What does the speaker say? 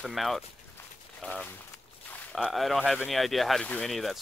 them out. I don't have any idea how to do any of that